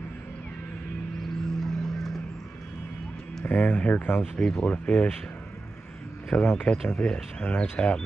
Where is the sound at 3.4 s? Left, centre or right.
Left.